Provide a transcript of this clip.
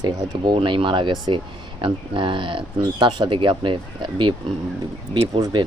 হয়তো বউ নাই, মারা গেছে, তার সাথে কি আপনি বিয়ে বসবেন?